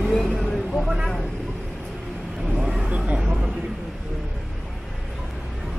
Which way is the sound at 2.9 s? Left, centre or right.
Right.